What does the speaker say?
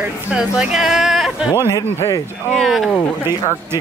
I was like, ah. One hidden page. Oh, yeah. The Arctic.